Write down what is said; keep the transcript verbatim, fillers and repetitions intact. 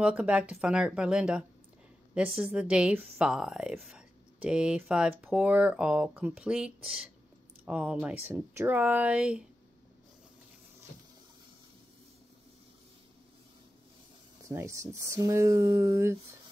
Welcome back to Fun Art by Linda. This is the day five. Day five pour, all complete, all nice and dry. It's nice and smooth.